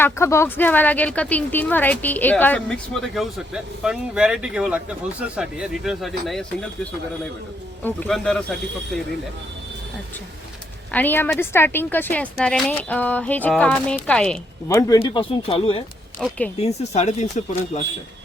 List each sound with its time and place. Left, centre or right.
0.0 s speech: centre
7.9 s speech: centre
10.9 s speech: centre; by 15.8 s left
16.2 s speech: centre
16.6 s speech: left